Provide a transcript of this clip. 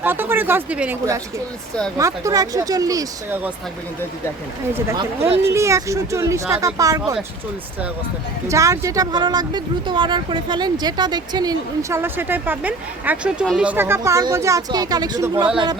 কত করে গজ দিবেন এগুলো আজকে? 140 টাকা গজ মাত্র থাকবে, 140 টাকা গজ থাকবে কিন্তু, এই যে দেখেন। এই যে দেখেন, মাত্র অনলি 140 টাকা পার গজ। 140 টাকা গজ থাকবে। যার যেটা ভালো লাগবে দ্রুত অর্ডার করে ফেলেন, যেটা দেখছেন ইনশাল্লাহ সেটাই পাবেন। 140 টাকা পার গজে আজকে এই কালেকশনগুলো আপনারা।